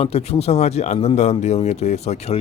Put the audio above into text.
한테 충성하지 않는다는 내용에 대해서.